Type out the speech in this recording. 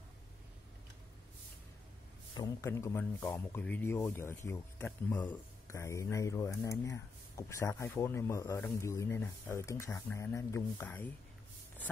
Trong kênh của mình có một cái video giới thiệu cách mở cái này rồi anh em nhé. Cục sạc iPhone này mở ở đằng dưới này nè, ở chân sạc này anh em dùng cái.